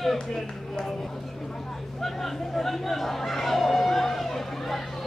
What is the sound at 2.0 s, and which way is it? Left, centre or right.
Chatter, centre.